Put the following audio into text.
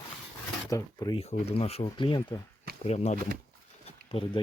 Так, приїхали до нашого клієнта, прямо на дом передаємо.